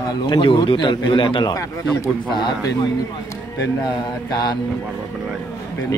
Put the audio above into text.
ท่านอยู่ดูแลตลอด ที่ปรึกษาเป็นอาจารย์ เป็น